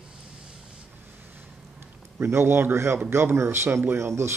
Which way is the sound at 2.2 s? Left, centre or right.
Right.